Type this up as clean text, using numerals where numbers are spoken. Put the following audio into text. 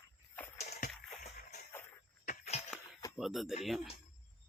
பார்த்தா தெரியும்.